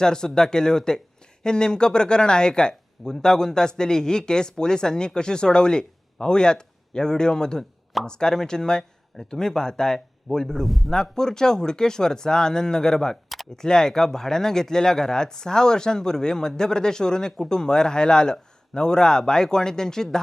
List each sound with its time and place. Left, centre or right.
0.0 s speech: centre
10.7 s a man's voice: centre
10.9 s speech: centre